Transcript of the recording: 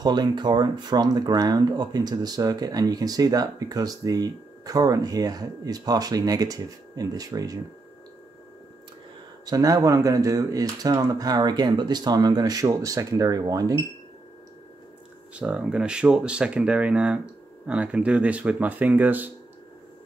Pulling current from the ground up into the circuit, and you can see that because the current here is partially negative in this region. So now what I'm going to do is turn on the power again, but this time I'm going to short the secondary winding. So I'm going to short the secondary now, and I can do this with my fingers.